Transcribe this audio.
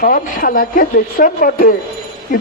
সব শালাকে দেখছেন বটে।